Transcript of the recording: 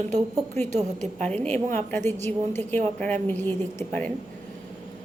উপকৃত হতে পারেন এবং আপনাদের জীবন থেকেও আপনারা মিলিয়ে দেখতে পারেন।